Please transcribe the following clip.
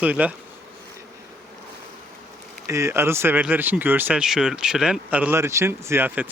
Arı severler için görsel şölen, arılar için ziyafet.